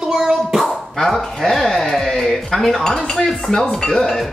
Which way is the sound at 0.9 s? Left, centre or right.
Centre.